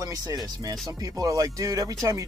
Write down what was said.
Let me say this, man. Some people are like, dude, every time you